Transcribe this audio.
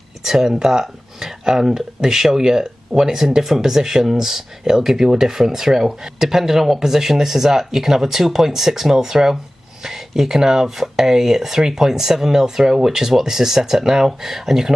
You turn that and they show you when it's in different positions, it'll give you a different throw. Depending on what position this is at, you can have a 2.6mm throw, you can have a 3.7mm throw, which is what this is set at now, and you can